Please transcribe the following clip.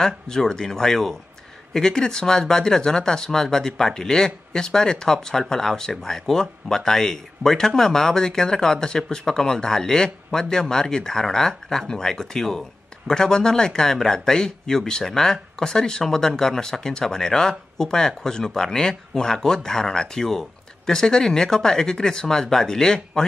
जोड दिनुभयो। एकीकृत समाजवादी र जनता समाजवादी पार्टीले यसबारे थप छलफल आवश्यक भएको बताए। बैठकमा माओवादी केन्द्रका अध्यक्ष पुष्पकमल दाहालले मध्यमार्गी धारणा राख्नु भएको थियो। गठबन्धनलाई कायम राख्दै यो विषयमा कसरी सम्बोधन गर्न सकिन्छ भनेर उपाय खोज्नुपर्ने उहाँको धारणा थियो। त्यसैगरी नेकपा एकीकृत समाजवादीले।